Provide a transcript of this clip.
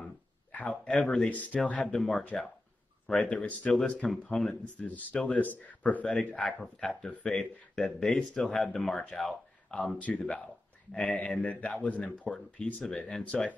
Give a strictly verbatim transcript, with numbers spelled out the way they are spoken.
However, they still had to march out, right? There was still this component, there's still this prophetic act of, act of faith that they still had to march out um, to the battle. And, and that, that was an important piece of it. And so I